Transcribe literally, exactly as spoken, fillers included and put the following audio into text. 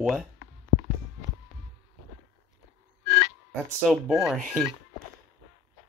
What? That's so boring.